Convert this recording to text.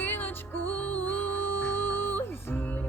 Зірочку.